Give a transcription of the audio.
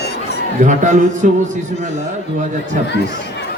ঘাটাল উৎসব ও শিশু মেলা 2026।